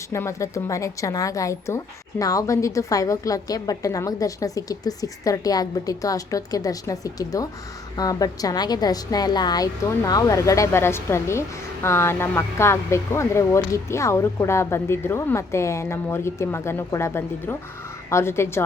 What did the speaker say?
ದರ್ಶನ ಮಾತ್ರ ತುಂಬಾ ಚೆನ್ನಾಗಾಯಿತು. ನಾವು ಬಂದಿದ್ದು 5 ಓ ಕ್ಲಾಕ್ಗೆ, ಬಟ್ ನಮಗೆ ದರ್ಶನ ಸಿಕ್ಕಿತ್ತು 6:30 ಆಗಿಬಿಟ್ಟಿತ್ತು. ಅಷ್ಟೊತ್ತಿಗೆ ದರ್ಶನ ಸಿಕ್ಕಿದ್ದು. ಬಟ್ ಚೆನ್ನಾಗೆ ದರ್ಶನ ಎಲ್ಲ ಆಯಿತು. ನಾವು ಹೊರಗಡೆ ಬರೋಷ್ಟರಲ್ಲಿ ನಮ್ಮ ಅಕ್ಕ ಆಗಬೇಕು, ಅಂದರೆ ಓರ್ಗಿತಿ, ಅವರು ಕೂಡ ಬಂದಿದ್ದರು. ಮತ್ತು ನಮ್ಮ ಓರ್ಗಿತಿ ಮಗನೂ ಕೂಡ ಬಂದಿದ್ದರು. ಅವ್ರ ಜೊತೆ.